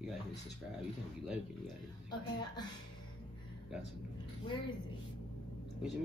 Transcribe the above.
You gotta hit subscribe. You can't be lurking. You gotta hit subscribe. Okay. Got you. Where is it? What you